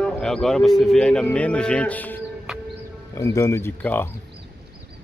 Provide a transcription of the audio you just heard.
Agora você vê ainda menos gente andando de carro.